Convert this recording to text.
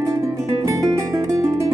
(no speech)